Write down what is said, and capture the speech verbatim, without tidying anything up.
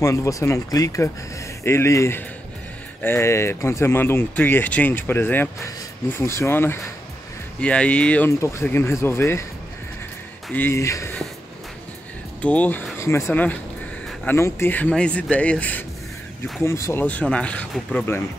Quando você não clica, ele é, quando você manda um trigger change, por exemplo, não funciona. E aí eu não tô conseguindo resolver. E tô começando a, a não ter mais ideias de como solucionar o problema.